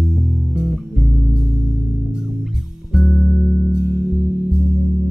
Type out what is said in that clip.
(no speech)